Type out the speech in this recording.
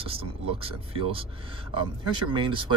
System looks and feels. Here's your main display.